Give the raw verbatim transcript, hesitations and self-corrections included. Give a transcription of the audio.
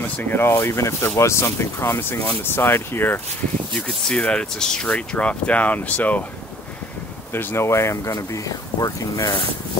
Promising at all. Even if there was something promising on the side here, you could see that it's a straight drop down, so there's no way I'm gonna be working there.